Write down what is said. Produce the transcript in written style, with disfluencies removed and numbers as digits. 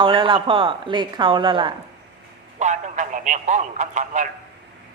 แล้วล่ะพ่อเลขเข้าแล้วล่ะ ว่าจังซั่นล่ะแม่ฟ้องคันฝันว่า